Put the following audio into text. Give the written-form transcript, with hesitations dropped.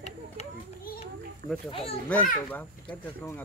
Nuestros alimentos, ¿va? Porque estos son.